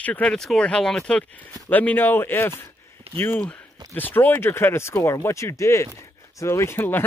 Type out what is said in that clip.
Your credit score, how long it took. Let me know if you destroyed your credit score and what you did so that we can learn.